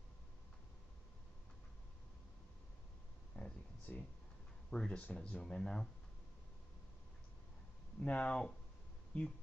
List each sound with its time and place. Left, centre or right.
3.3 s a sound: centre
4.6 s speech: centre
8.0 s speech: centre